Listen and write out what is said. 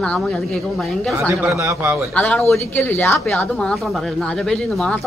നാമം അത് കേൾക്കുമ്പോൾ ഭയങ്കര സങ്കടം. അതാണ് ഒരിക്കലും ഇല്ല. അത് മാത്രം പറയരുത്, നരബലി എന്ന് മാത്രം.